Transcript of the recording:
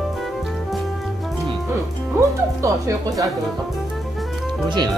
うん、もうちょっと塩コショウあってもいいかも。美味しいね。